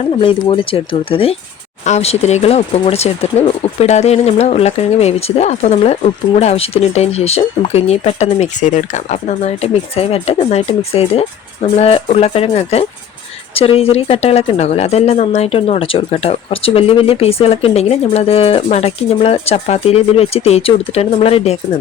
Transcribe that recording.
നമ്മൾ ഇതുപോലെ ചേർത്ത് കൊടുത്തത്. ആവശ്യത്തിലേക്കുള്ള ഉപ്പും കൂടെ ചേർത്തിട്ടുണ്ട്. ഉപ്പിടാതെയാണ് നമ്മൾ ഉരുളക്കിഴങ്ങ് വേവിച്ചത്. അപ്പോൾ നമ്മൾ ഉപ്പും കൂടെ ആവശ്യത്തിന് ഇട്ടതിന് ശേഷം നമുക്ക് ഇനി പെട്ടെന്ന് മിക്സ് ചെയ്തെടുക്കാം. അപ്പോൾ നന്നായിട്ട് മിക്സായി വരട്ടെ. നന്നായിട്ട് മിക്സ് ചെയ്ത് നമ്മൾ ഉരുളക്കിഴങ്ങൊക്കെ ചെറിയ ചെറിയ കട്ടകളൊക്കെ ഉണ്ടാകുമല്ലോ, അതെല്ലാം നന്നായിട്ടൊന്ന് ഉടച്ചു കൊടുക്കാം കേട്ടോ. കുറച്ച് വലിയ വലിയ പീസുകളൊക്കെ ഉണ്ടെങ്കിൽ നമ്മളത് മടക്കി നമ്മൾ ചപ്പാത്തിയിൽ ഇതിൽ വെച്ച് തേച്ച് കൊടുത്തിട്ടാണ് നമ്മൾ റെഡിയാക്കുന്നത്.